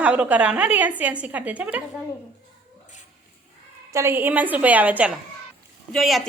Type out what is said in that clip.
હાવરો કરવાનો. હા, રિયાન્સ, રિયાન્સ શીખાડે છે બેટા. ચલો, હિમાંશુભાઈ આવે. ચલો, જોઈએ.